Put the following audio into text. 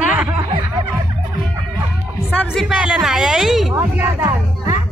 सब्जी पहले ना आई।